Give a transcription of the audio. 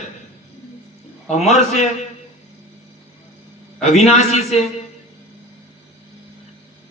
અમર છે, અવિનાશી છે.